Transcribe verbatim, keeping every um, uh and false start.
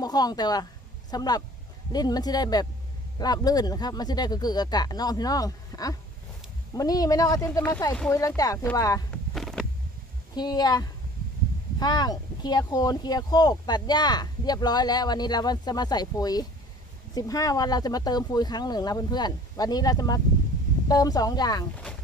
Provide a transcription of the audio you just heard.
บ่คล่องแต่ว่าสำหรับลิ้นมันจะได้แบบ ราบรื่นนะครับ มันจะได้กระกึกกะกะเนาะพี่น้องอ่ะ มื้อนี้แม่น้องไอติมจะมาใส่ปุ๋ยหลังจากที่ว่า เคลียร์ ข้างเคลียร์โคลนเคลียร์โคกตัดหญ้าเรียบร้อยแล้ว วันนี้เราจะมาใส่ปุ๋ย สิบห้าวันเราจะมาเติมปุ๋ยครั้งหนึ่งนะเพื่อนๆวันนี้เราจะมา เติมสองอย่าง